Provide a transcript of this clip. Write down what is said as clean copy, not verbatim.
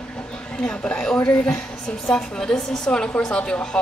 Yeah, but I ordered some stuff from the Disney store, and of course I'll do a haul.